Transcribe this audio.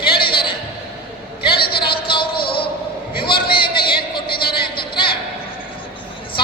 ಕೇಳಿದ್ದಾರೆ. ಅದಕ್ಕೆ ಅವರು ವಿವರಣೆಯನ್ನು ಏನು ಕೊಟ್ಟಿದ್ದಾರೆ ಅಂತಂದ್ರೆ.